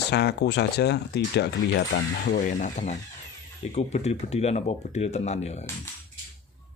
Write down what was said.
Saku saja tidak kelihatan. Oh, enak tenan. Iku bedil-bedilan apa bedil tenan ya.